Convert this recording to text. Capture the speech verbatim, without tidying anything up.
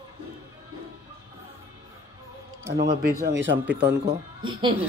Ano nga beads ang isang piton ko?